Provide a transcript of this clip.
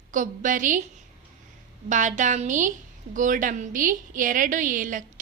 ಕೊಬ್ಬರಿ, ಬಾದಾಮಿ, ಗೋಡಂಬಿ, 2 ಏಲಕ್ಕಿ.